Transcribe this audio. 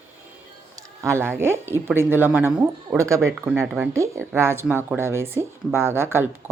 అలాగే ఇప్పుడు ఇందులో మనము ఉడకబెట్టుకున్నటువంటి రాజ్మా కూడా వేసి బాగా కలుపుకోవాలి.